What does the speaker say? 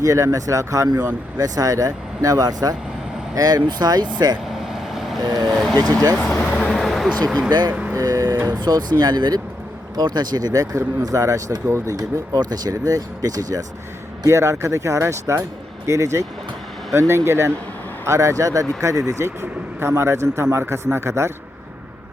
Gelen mesela kamyon vesaire ne varsa eğer müsaitse geçeceğiz. Bu şekilde sol sinyali verip orta şeride, kırmızı araçtaki olduğu gibi orta şeride geçeceğiz. Diğer arkadaki araç da gelecek. Önden gelen araca da dikkat edecek. Tam aracın tam arkasına kadar.